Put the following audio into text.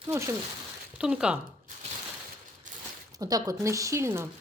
Ну, в общем, тонка. Отак от нещільно.